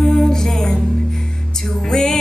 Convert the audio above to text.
To